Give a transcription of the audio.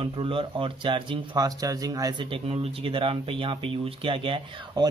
Controller और charging, fast charging IC technology के दौरान पे यहाँ पे यूज किया गया है। और।